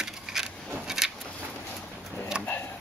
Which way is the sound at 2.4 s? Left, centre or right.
Left.